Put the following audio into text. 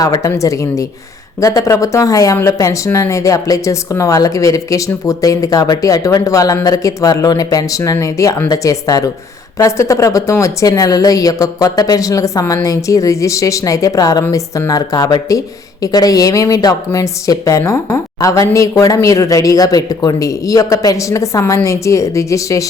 రావటం జరిగింది. గత ప్రభుత్వం హయాంలో పెన్షన్ అనేది అప్లై చేసుకున్న వాళ్ళకి వెరిఫికేషన్ పూర్తయింది కాబట్టి అటువంటి వాళ్ళందరికీ త్వరలోనే పెన్షన్ అనేది అందజేస్తారు. ప్రస్తుత ప్రభుత్వం వచ్చే నెలలో ఈ యొక్క కొత్త పెన్షన్లకు సంబంధించి రిజిస్ట్రేషన్ అయితే ప్రారంభిస్తున్నారు. కాబట్టి ఇక్కడ ఏమేమి డాక్యుమెంట్స్ చెప్పానో అవన్నీ కూడా మీరు రెడీగా పెట్టుకోండి. ఈ యొక్క పెన్షన్కి సంబంధించి రిజిస్ట్రేషన్.